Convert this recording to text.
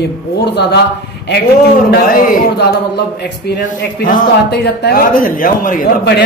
और ज्यादा एटीट्यूड और ज्यादा मतलब एक्सपीरियंस तो आता ही जाता है, आते चल जाओ उम्र के और बढ़िया।